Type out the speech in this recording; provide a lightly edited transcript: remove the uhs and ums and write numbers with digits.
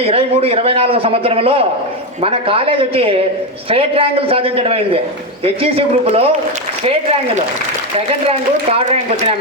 23-24 సంవత్సరంలో మన కాలేజ్ వచ్చి స్టేట్ ర్యాంకులు సాధించడం అయింది. హెచ్ఈసి గ్రూపులో స్టేట్ ర్యాంకులు second rank, third rank వచ్చినాయి.